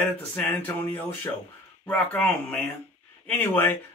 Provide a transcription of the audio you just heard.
At the San Antonio show. Rock on, man. Anyway,